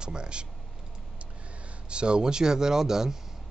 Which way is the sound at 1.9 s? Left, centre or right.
Right.